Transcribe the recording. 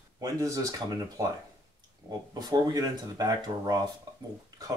When does this come into play? Well, before we get into the backdoor Roth, we'll cover